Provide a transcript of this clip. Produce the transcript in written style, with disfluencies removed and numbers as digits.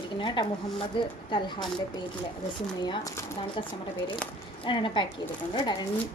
കേട്ടോ. മുഹമ്മദ് തൽഹാന്റെ പേരിൽ, അത് സുമയ്യ അതാണ് കസ്റ്റമറുടെ പേര്. രണ്ടെണ്ണം പാക്ക് ചെയ്തിട്ടുണ്ട് കേട്ടോ.